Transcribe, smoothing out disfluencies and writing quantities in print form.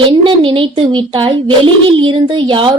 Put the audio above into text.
என்ன நினைத்து விட்டாய்? வெளியில் இருந்து யாரோ.